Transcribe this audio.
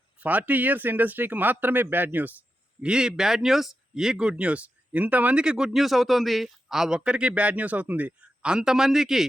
40 years ఇండస్ట్రీకి మాత్రమే bad news. ఈ బ్యాడ్ న్యూస్, ఈ గుడ్ న్యూస్. ఇంతమందికి గుడ్ న్యూస్ అవుతుంది, ఆ ఒక్కరికి బ్యాడ్ న్యూస్ అవుతుంది. అంతమందికి.